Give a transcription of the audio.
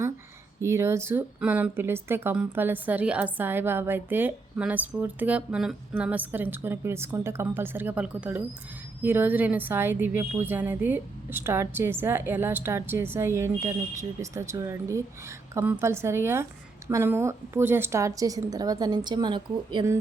ఈరోజు మనం పిలిస్తే కంపల్సరీ ఆ సాయిబాబా అయితే మనస్ఫూర్తిగా మనం నమస్కరించుకొని పిలుచుకుంటే కంపల్సరీగా పలుకుతాడు. ఈరోజు నేను సాయి దివ్య పూజ అనేది స్టార్ట్ చేసా. ఎలా స్టార్ట్ చేసా ఏంటి అనేది చూపిస్తా చూడండి. కంపల్సరీగా మనము పూజ స్టార్ట్ చేసిన తర్వాత నుంచే మనకు.